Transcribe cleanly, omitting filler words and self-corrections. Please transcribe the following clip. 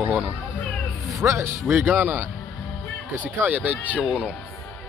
Hɔ no fresh wei Ghana kasika a yɛbɛgye wo no.